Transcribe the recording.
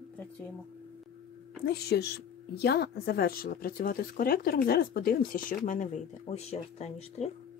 Працюємо. Ну що ж, я завершила працювати з коректором. Зараз подивимося, що в мене вийде. Ось ще останній штрих.